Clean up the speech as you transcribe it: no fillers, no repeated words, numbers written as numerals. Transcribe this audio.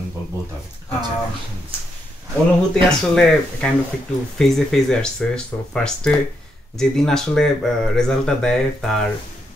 বলতে হবে। অনুভূতি আসলে কাইন্ড অফ একটু ফেজে ফেজে আসছে। সো ফার্স্টে যেদিন আসলে রেজাল্টটা দেয় তার